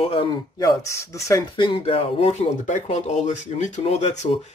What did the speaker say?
Yeah, it's the same thing. They are working on the background always. You need to know that. So